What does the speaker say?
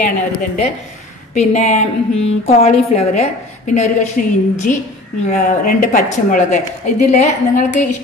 ഒരിതുണ്ട്. പിന്നെ കോളിഫ്ലവർ, പിന്നെ ഒരു കഷ്ണം ഇഞ്ചി, 2 പച്ചമുളക്. ഇതിൽ നിങ്ങൾക്ക്.